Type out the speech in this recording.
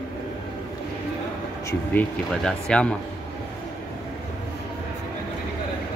Ce veche, vă dați seama?